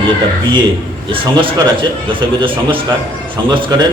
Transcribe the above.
যেটা বিয়ে, যে সংস্কার আছে, দশবিধ সংস্কারের।